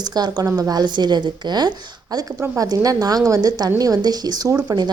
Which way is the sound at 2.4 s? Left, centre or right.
Right.